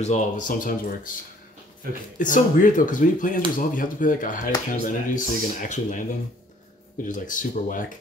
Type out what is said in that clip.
Resolve, it sometimes works. Okay. It's so weird though, because when you play N's Resolve, you have to play like a higher kind of energy so you can actually land them, which is like super whack.